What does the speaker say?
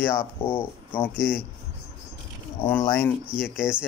आपको, क्योंकि ऑनलाइन ये कैसे।